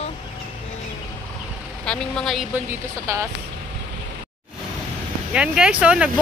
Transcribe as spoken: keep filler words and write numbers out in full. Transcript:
Hmm. Kaming mga ibon dito sa taas. Yan guys, oh, nag